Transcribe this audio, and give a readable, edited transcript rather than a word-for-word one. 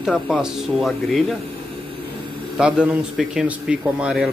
Ultrapassou a grelha. Tá dando uns pequenos picos amarelos.